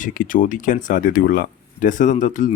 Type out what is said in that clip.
പരീക്ഷയ്ക്ക് ചോദിക്കാൻ സാധ്യതയുള്ള രസതന്ത്രത്തിൽ.